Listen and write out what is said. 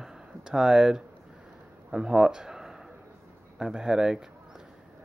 Tired. I'm hot. I have a headache.